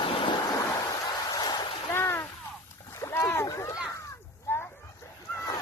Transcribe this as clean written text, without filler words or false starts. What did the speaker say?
La. La.